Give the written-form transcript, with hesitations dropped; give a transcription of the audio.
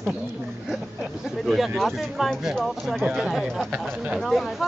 Wenn die Ratte in meinem Schlaf sagt,